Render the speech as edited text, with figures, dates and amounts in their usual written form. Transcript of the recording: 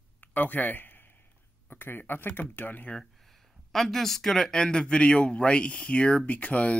Okay, I think I'm done here. I'm just gonna end the video right here because.